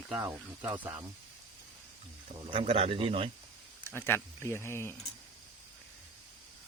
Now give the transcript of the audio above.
9 มี93 ทำกระดาษดีๆหน่อย อาจัดเรียงให้